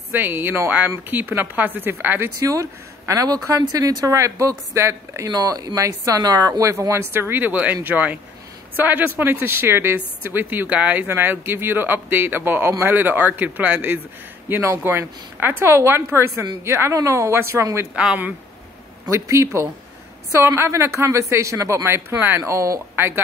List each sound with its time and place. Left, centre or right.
0.1 s a woman's voice: right
5.3 s a woman's voice: right
6.6 s a woman's voice: right
17.9 s speech: centre
19.0 s speech: right